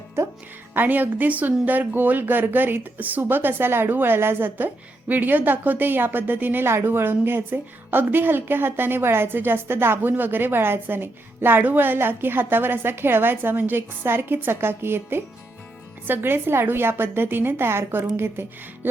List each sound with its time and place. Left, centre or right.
0.7 s a woman's voice: right